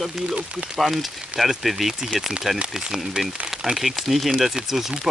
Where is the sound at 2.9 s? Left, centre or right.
Centre.